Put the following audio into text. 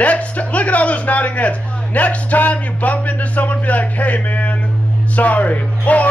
Next, look at all those nodding heads. Next time you bump into someone, be like, hey man, sorry. Or